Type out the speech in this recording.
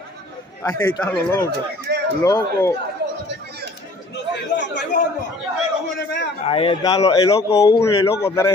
Ahí están los locos. Locos. Ahí está el loco 1 y el loco 3.